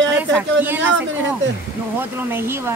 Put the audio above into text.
Presa, ¿quién la secó? Nosotros, Mejía.